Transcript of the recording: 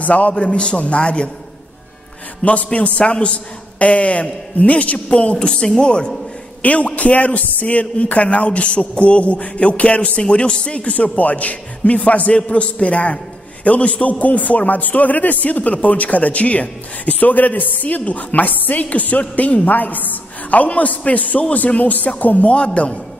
À obra missionária. Nós pensamos neste ponto: Senhor, eu quero ser um canal de socorro, eu quero, Senhor, eu sei que o Senhor pode me fazer prosperar. Eu não estou conformado, estou agradecido pelo pão de cada dia, estou agradecido, mas sei que o Senhor tem mais. Algumas pessoas, irmãos, se acomodam.